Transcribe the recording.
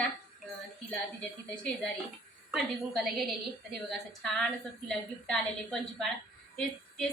तिला तिच्या तिथं शेजारी हळदी कुंकाला गेलेली, तर हे बघा, असं छान असं तिला गिफ्ट आलेले पंचपाळ. ते ते.